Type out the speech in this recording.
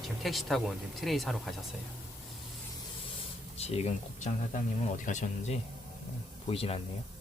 지금 택시 타고 지금 트레이 사러 가셨어요. 지금 곱창 사장님은 어디 가셨는지 보이진 않네요.